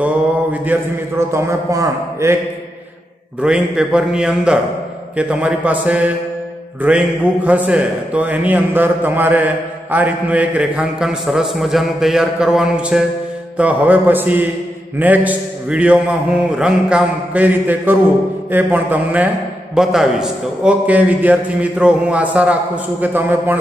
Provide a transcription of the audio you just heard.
તો વિદ્યાર્થી મિત્રો, તમે પણ એક ડ્રોઈંગ પેપરની અંદર કે તમારી પાસે ડ્રોઈંગ બુક હશે તો એની અંદર તમારે આ રીતનું એક રેખાંકન સરસ મજાનું તૈયાર કરવાનું છે. તો હવે પછી નેક્સ્ટ વિડીયોમાં હું રંગકામ કઈ રીતે કરવું એ પણ તમને બતાવીશ. તો ઓકે વિદ્યાર્થી મિત્રો, હું આશા રાખું છું કે તમે પણ